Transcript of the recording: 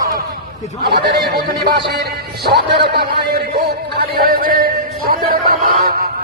আমাদের এই বুধনিবাসীর 17টা মায়ের বুক খালি হয়েছে, 17টা মা।